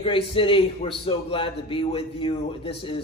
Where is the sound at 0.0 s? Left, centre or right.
Centre.